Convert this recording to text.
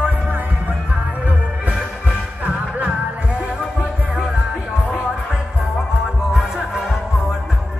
ให้คนขายลูก กราบลาแล้วพ่อแก้วลาจรไม่ขออ้อนวอนขอพร